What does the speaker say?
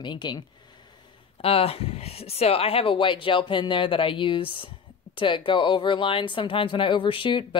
Inking. So I have a white gel pen there that I use to go over lines sometimes when I overshoot, but